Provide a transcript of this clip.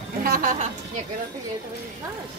Не, когда ты этого не знаешь.